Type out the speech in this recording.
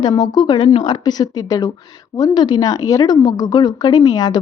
ಮೊಗ್ಗುಗಳನ್ನು ಅರ್ಪಿಸುತ್ತಿದ್ದಳು. ಒಂದು ದಿನ ಎರಡು ಮೊಗ್ಗುಗಳು ಕಡಿಮೆಯಾದವು.